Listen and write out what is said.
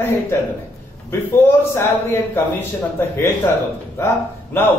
ಹೇಳ್ತಾ ಇದ್ದಾನೆ. Before salary and commission ಅಂತ ಹೇಳ್ತಾ ಇರೋದ್ರಿಂದ ನಾವು.